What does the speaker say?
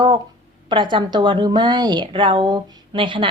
คประจำตัวหรือไม่ เราในขณะ